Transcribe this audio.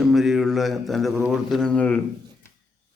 വരെയുള്ള തന്റെ പ്രവർത്തനങ്ങൾ.